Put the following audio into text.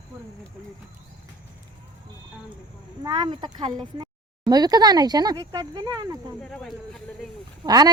ना, आम्ही तर खाल्लेच नाही. मग विकत आणायच्या ना. विकत बी नाही आणत आम्ही. आणायच्या.